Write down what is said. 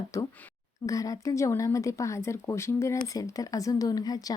घरातील जेवणामध्ये पहा, जर कोशिंबीर असेल तर अजून दोन घास.